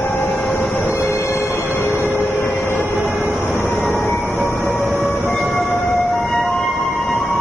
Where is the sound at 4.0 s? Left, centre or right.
Left.